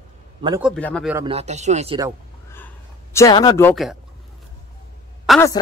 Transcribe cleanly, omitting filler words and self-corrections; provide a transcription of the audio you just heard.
Mali ko bilama bɛ yɔrɔ min na, attention ye CEDEAO. Cɛ, an ka dugawu kɛ. An ka.